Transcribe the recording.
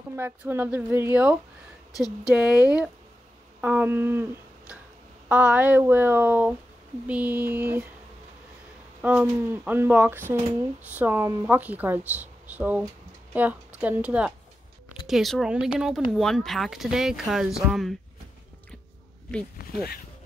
Welcome back to another video. Today, I will be unboxing some hockey cards. So yeah, let's get into that. Okay, so we're only gonna open one pack today because